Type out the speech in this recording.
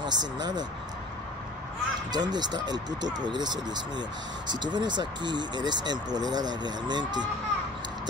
Hacen nada. ¿Dónde está el puto progreso, Dios mío? Si tú vienes aquí, eres empoderada realmente.